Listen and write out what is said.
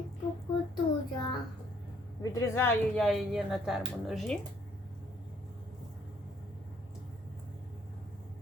Культура. Відрізаю я її на термоножі.